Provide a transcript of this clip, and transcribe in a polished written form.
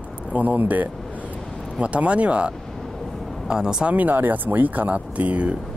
を飲んで、まあ、たまには酸味のあるやつもいいかなっていう。